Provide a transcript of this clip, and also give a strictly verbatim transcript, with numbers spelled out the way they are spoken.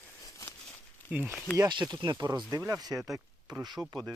Ну, я ще тут не пороздивлявся, я так пройшов, подивився.